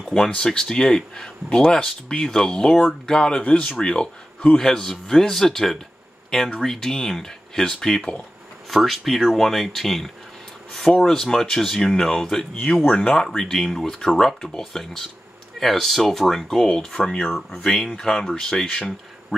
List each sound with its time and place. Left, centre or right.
0.0 s speech: centre
4.6 s speech: centre
8.6 s speech: centre
17.3 s speech: centre